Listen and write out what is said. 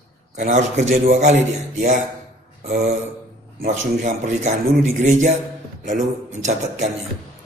Karena harus kerja dua kali dia. Dia melangsungkan pernikahan dulu di gereja, lalu mencatatkannya.